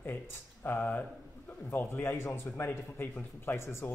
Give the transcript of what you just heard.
It involved liaisons with many different people in different places all